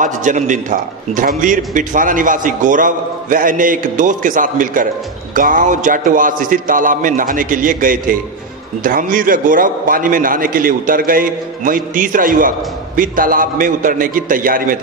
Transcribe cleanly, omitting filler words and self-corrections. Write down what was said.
आज जन्मदिन था। धर्मवीर बिठवाना निवासी गौरव व अन्य एक दोस्त के साथ मिलकर गांव जाटवास स्थित तालाब में नहाने के लिए गए थे। धर्मवीर व गौरव पानी में नहाने के लिए उतर गए, वहीं तीसरा युवक भी तालाब में उतरने की तैयारी में।